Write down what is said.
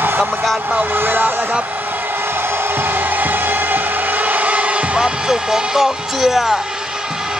กรรมการเป่าเวลาแล้วครับ ความสุขของกองเชียร์